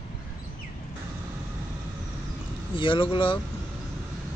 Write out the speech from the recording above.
Yellow gulab.